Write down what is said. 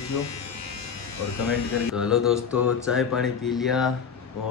और कमेंट करके। तो हेलो दोस्तों, चाय पानी पी लिया।